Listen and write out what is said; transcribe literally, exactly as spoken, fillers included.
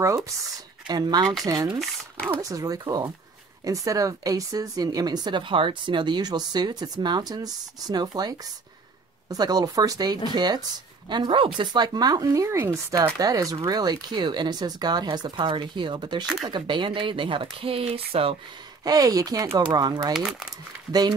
Ropes and mountains. Oh, this is really cool. Instead of aces, in, I mean, instead of hearts, you know, the usual suits, it's mountains, snowflakes. It's like a little first aid kit and ropes. It's like mountaineering stuff. That is really cute. And it says God has the power to heal, but they're shaped like a Band-Aid. They have a case. So, hey, you can't go wrong, right? They